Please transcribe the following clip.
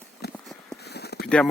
Підемо.